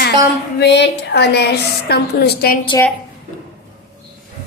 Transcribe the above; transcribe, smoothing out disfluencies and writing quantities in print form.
Stump બેટ અને સ્ટમ્પનું stand છે.